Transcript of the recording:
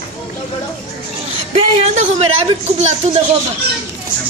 भैया यहाँ देखो, मैं रैबिट को बुलाता हूँ, देखो अब।